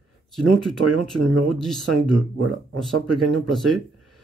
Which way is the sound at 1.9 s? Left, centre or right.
Right.